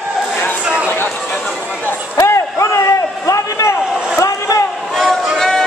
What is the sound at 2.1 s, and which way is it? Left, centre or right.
Basketball bounce, left.